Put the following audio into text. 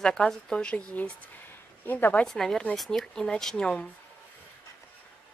Заказы тоже есть. И давайте, наверное, с них и начнем.